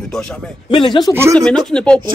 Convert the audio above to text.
Ne dors jamais. Mais les gens sont rentrés maintenant, tu n'es pas au courant.